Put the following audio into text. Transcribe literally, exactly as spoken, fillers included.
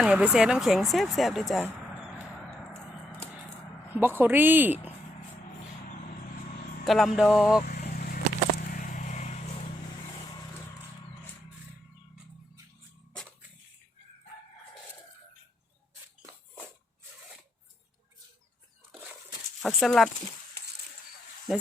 เนี่ยไปแช่น้ำแข็งแซ่บๆด้วยจ้ะ บรอกโคลี กะหล่ำดอก ผักสลัด